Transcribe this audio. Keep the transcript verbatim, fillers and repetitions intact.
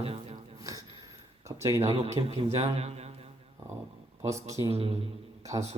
갑자기 나노 캠핑장, 어, 버스킹 가수.